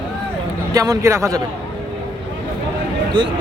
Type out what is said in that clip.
কেমন কি রাখা যাবে?